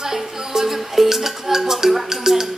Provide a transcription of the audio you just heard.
Everybody in the club when we rockin' with.